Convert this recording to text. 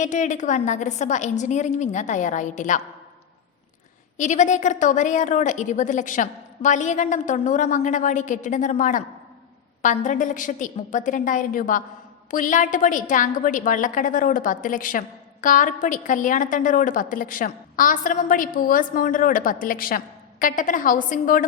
ഏറ്റെടുക്കുവാൻ നഗരസഭ engineering wing തയ്യാറായിട്ടില്ല. 20 acre തൊവരയാർ road 20 ലക്ഷം, വലിയകണ്ടം 90-ാം അങ്കണവാടി കെട്ടിട നിർമ്മാണം 12,32,000 രൂപ, പുല്ലാട്ടുപടി ടാങ്കുപടി വള്ളക്കടവ് റോഡ് 10 ലക്ഷം, കാറിപ്പടി കല്യാണത്തണ്ട് റോഡ് 10 ലക്ഷം, ആശ്രമംപടി poors mount road 10 ലക്ഷം, കട്ടപ്പന ഹൗസിംഗ് ബോർഡ്.